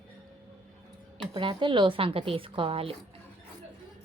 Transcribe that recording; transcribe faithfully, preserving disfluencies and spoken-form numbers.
ఇప్పుడైతే లో సంక తీసుకోవాలి.